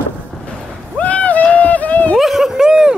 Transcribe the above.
Woohoo!